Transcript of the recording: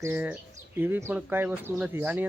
કે એવી પણ કાંઈ વસ્તુ નથી આની.